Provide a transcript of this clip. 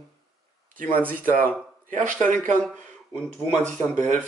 die man sich da herstellen kann und wo man sich dann behelfen.